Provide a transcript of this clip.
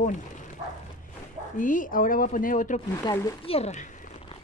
Y ahora voy a poner otro quintal de tierra.